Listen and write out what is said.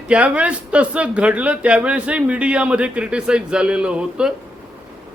त्यावेळेस तसं घडलं, त्यावेळेसही मीडियामध्ये क्रिटिसाइज झालेलं होतं.